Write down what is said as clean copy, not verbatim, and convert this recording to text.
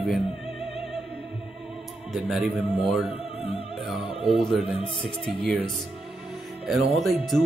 They're not even more older than 60 years. And all they do